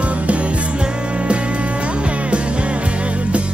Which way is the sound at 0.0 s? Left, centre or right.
Right.